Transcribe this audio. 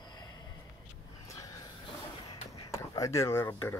I did a little bit